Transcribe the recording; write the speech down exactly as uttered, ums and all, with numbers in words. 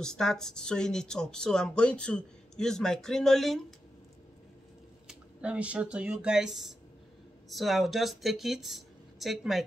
Start sewing it up. So I'm going to use my crinoline. Let me show to you guys. So I'll just take it, take my